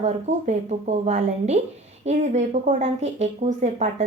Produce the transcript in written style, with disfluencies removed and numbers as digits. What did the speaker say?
వరకు వేపుకోవాలండి. ఇది వేపుకోవడానికి ఎక్కువసేపు పట్టదు.